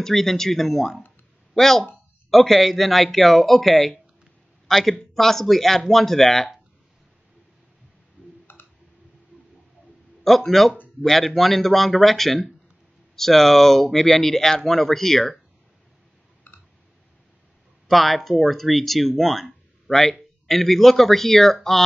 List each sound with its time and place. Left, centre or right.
0.0 s a man's voice: centre
8.5 s tick: left
10.2 s speech: centre
17.8 s speech: centre